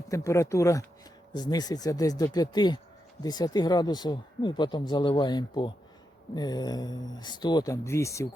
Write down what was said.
Температура знизиться десь до 5-10 градусів. Ну і потім заливаємо по 100, там, 200.